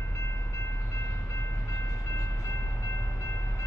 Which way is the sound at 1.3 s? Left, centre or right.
Left.